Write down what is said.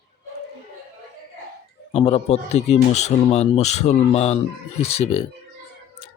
আমরা প্রত্যেকেই মুসলমান, মুসলমান হিসেবে।